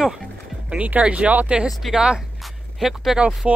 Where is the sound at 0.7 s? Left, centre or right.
Right; by 3.2 s centre.